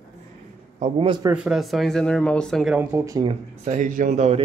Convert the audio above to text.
Algumas perfurações é normal sangrar um pouquinho. Essa região da orelha.